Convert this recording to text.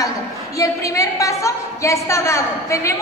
Y el primer paso ya está dado. Tenemos